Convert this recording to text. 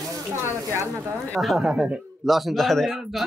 लसुन चढ्दै।